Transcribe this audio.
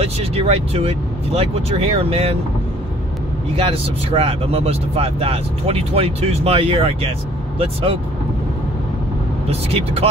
Let's just get right to it. If you like what you're hearing, man, you got to subscribe. I'm almost to 5,000. 2022 is my year, I guess. Let's hope. Let's keep the